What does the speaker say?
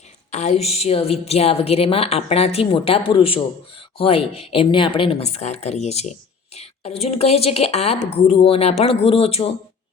આયુષ્ય, વિદ્યા વગેરેમાં આપણાથી મોટા પુરુષો હોય એમને આપણે નમસ્કાર કરીએ છીએ. અર્જુન કહે છે કે આપ ગુરુઓના પણ ગુરુ છો.